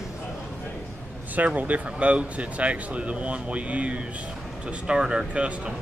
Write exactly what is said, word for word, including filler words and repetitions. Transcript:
Several different boats. It's actually the one we use to start our custom.